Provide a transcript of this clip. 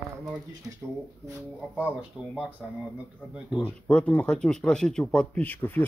Аналогичнее, что у Опала, что у Макса, оно одно и то же. Поэтому мы хотим спросить у подписчиков,